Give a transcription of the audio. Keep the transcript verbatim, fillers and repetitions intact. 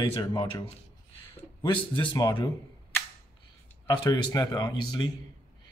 Laser module. With this module, after you snap it on easily,